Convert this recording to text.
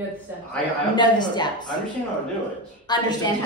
I know the steps. I understand how to do it. Understand.